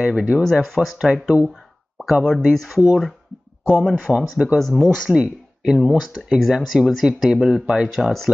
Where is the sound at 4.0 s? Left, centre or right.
Centre.